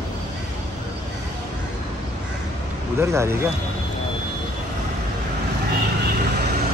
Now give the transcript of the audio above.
उधर जा रही है क्या?